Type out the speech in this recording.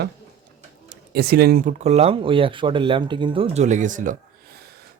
AC line input করলাম, ওই 100 ওয়াটের ল্যাম্পটি কিন্তু জ্বলে গেছিলো।